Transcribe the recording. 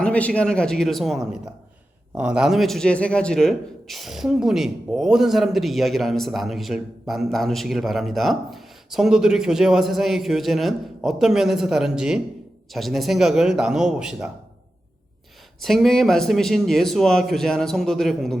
나눔의 시간을 가지기를 소망합니다. 나눔의 주제 세 가지를 충분히 모든 사람들이 이야기를 하면서 나누시기를 바랍니다. 성도들의 교제와 세상의 교제는 어떤 면에서 다른지 자신의 생각을 나누어 봅시다. 생명의 말씀이신 예수와 교제하는 성도들의 공동.